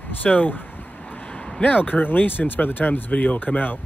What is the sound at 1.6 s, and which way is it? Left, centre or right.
Speech, left.